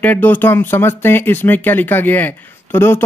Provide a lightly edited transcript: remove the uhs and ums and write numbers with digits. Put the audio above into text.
दोस्तों हम समझते हैं इसमें क्या लिखा गया है। तो दोस्तों।